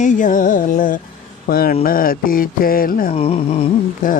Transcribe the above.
పణతి చలంక.